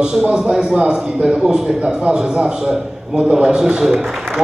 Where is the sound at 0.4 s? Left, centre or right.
Centre.